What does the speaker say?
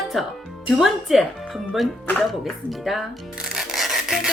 자, 두 번째 한번 뜯어보겠습니다.